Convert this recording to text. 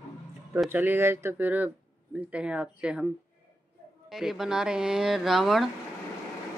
तो चलिए गाइस, तो फिर मिलते हैं आपसे हम। ये बना रहे हैं रावण।